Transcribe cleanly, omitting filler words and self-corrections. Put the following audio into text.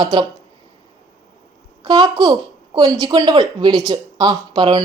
മാത്രം. കാക്കു, കൊഞ്ചിക്കൊണ്ടവൾ വിളിച്ചു. ആ, പറ.